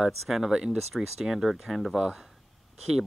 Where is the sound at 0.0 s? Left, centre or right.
Centre.